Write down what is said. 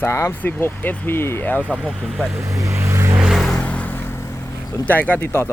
36 SP L 36 08 SP สนใจก็ติดต่อ